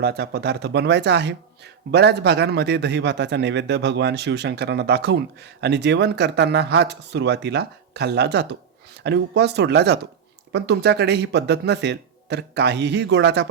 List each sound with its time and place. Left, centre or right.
0.0 s speech: right